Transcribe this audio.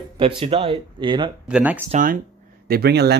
Pepsi Diet, you know. The next time they bring a lemon.